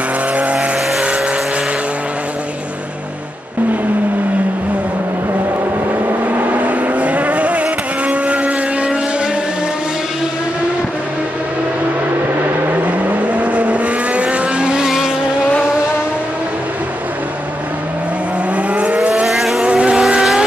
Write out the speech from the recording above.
(no speech)